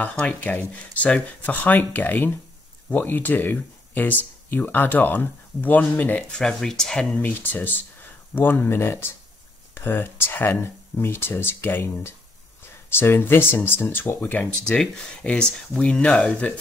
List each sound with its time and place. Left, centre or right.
0.0 s speech: left
6.3 s speech: centre
7.2 s speech: left
14.7 s speech: centre